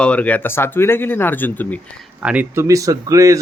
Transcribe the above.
वर्ग आहे. आता सातवीला गेले ना अर्जुन तुम्ही, आणि तुम्ही सगळे.